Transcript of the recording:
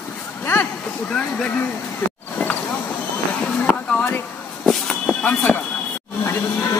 उतना नहीं बैग में। 5 .